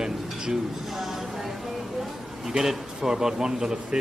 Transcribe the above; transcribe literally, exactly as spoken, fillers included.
Juice. You get it for about one dollar fifty.